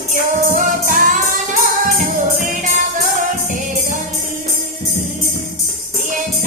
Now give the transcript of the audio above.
యొర్దానును విడగొట్టెదన్.